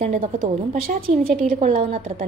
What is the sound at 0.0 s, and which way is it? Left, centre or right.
A woman's voice, right.